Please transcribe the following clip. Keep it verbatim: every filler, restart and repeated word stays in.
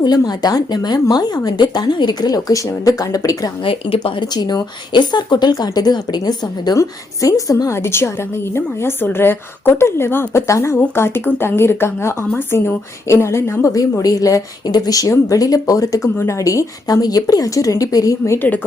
மூலமா தான் நம்ம மாயா வந்து தனா இருக்கிற லொக்கேஷனை வந்து கண்டுபிடிக்கிறாங்க. இங்க பாரு சீனு, எஸ்ஆர் கொட்டல் காட்டுது அப்படின்னு சொன்னதும் சீனு சும்மா அதிர்ச்சி ஆறாங்க. என்ன மாயா சொல்ற, கொட்டல்லவா அப்ப தனாவும் கார்த்திக்கும் தங்கி இருக்காங்க? ஆமா சீனு, என்னால நம்பவே முடியல. இந்த விஷயம் வெளியில போறதுக்கு முன்னாடி நாம எப்படியாச்சும் ரெண்டு பேரையும் மீட்டெடுக்கணும்.